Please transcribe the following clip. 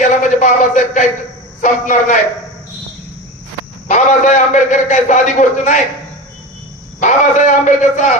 केला म्हणजे बाबासाहेब काही संपणार नाही. बाबासाहेब आंबेडकर काय साधी गोष्ट नाही. बाबासाहेब आंबेडकर.